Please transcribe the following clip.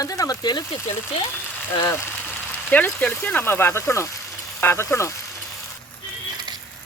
வந்து நம்ம தெளித்து தெளித்து தெளித்து தெளித்து நம்ம வதக்கணும் வதக்கணும்.